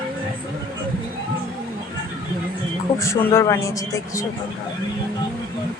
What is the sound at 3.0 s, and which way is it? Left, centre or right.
Speech, centre.